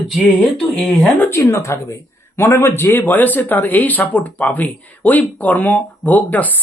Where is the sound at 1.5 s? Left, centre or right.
Left.